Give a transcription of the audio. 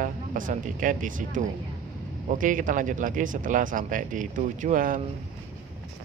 Pesan tiket di situ. Oke, kita lanjut lagi setelah sampai di tujuan.